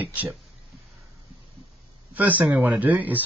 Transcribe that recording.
PICchip. First thing we want to do is